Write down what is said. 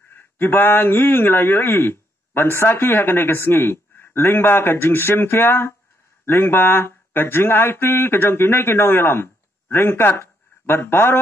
Kiba ngi ngi la ïohi ban sakhi ha kane ka sngi lyngba ka jingshim khia, lyngba ka jingaiti ka jong kine ki nongïalam ryngkat bad baroh.